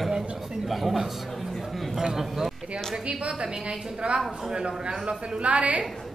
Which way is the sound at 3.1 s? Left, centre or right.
Right.